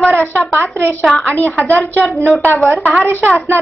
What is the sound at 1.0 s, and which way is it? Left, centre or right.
A woman's voice, centre.